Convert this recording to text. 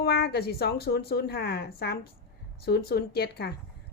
ว่าก็สิ2005 3007ค่ะ